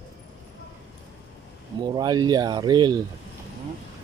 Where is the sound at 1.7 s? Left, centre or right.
Centre.